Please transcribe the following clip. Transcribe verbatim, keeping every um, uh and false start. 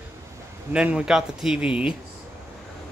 And then we got the T V.